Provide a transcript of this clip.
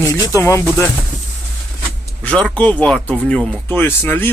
Літом вам буде жарковато в ньому. Тобто на літо.